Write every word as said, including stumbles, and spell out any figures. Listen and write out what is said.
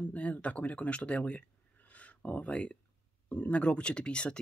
Ne, tako mi rekao, nešto deluje. Ovaj, na grobu će ti pisati.